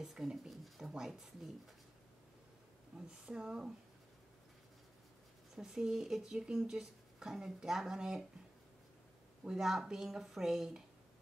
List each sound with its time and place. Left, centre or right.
0.0 s speech: centre
3.1 s speech: centre
5.6 s speech: centre
9.4 s speech: centre